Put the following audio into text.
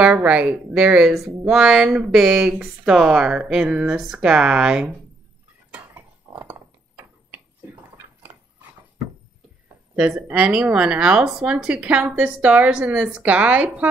Are right. There is one big star in the sky. Does anyone else want to count the stars in the sky?